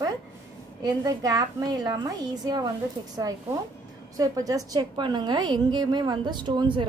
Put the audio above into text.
எந்த கேப்புமே இல்லாமல் ஈஸியாக வந்து ஃபிக்ஸ் ஆகிக்கும். ஸோ இப்போ ஜஸ்ட் செக் பண்ணுங்கள், எங்கேயுமே வந்து ஸ்டோன்ஸ்.